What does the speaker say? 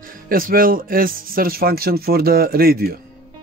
as well as search function for the radio.